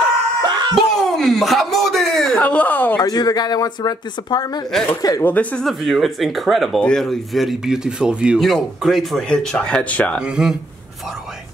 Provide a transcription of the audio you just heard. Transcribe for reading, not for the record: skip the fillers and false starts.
Boom! Hamoudi! Hello! Are you the guy that wants to rent this apartment? Hey. Okay, well this is the view. It's incredible. Very, very beautiful view. You know, great for a headshot. Headshot. Mm-hmm. Far away.